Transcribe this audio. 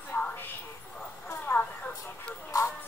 桥时，更要特别注意安。